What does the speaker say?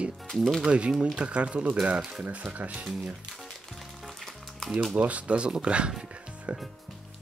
Não vai vir muita carta holográfica nessa caixinha. E eu gosto das holográficas.